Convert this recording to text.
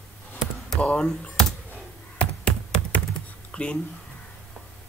On screen.